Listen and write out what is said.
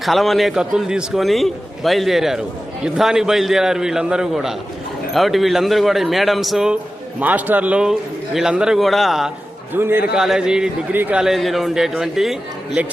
కలం అనే కత్తులు తీసుకొని బయలుదేరారు, యుద్ధానికి బయలుదేరారు వీళ్ళందరూ కూడా. కాబట్టి వీళ్ళందరూ కూడా మేడమ్స్, మాస్టర్లు, వీళ్ళందరూ కూడా junior college, degree కాలేజీలో ఉండేటువంటి.